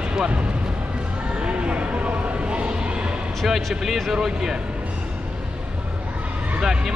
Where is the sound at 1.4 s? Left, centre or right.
Right.